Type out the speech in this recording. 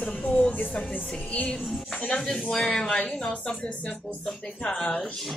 To the pool, get something to eat. And I'm just wearing, like, you know, something simple, something cash.